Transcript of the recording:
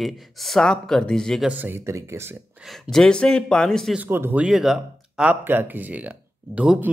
साफ कर दीजिएगा सही तरीके से। जैसे ही पानी से इसको धोइएगा, आप क्या कीजिएगा, धूप।